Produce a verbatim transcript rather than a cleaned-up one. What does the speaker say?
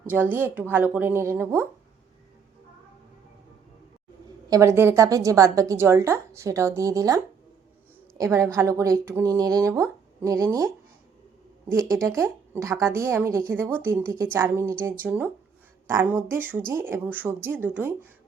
জল দিয়ে একটু ভালো করে নেড়ে নেব। এবারে দেড় কাপের যে বাদবাকি জলটা সেটাও দিয়ে দিলাম। এবারে ভালো করে একটুখানি নেড়ে নেব। নেড়ে নিয়ে দিয়ে এটাকে ঢাকা দিয়ে আমি রেখে দেবো তিন থেকে চার মিনিটের জন্য। তার মধ্যে সুজি এবং সবজি দুটোই।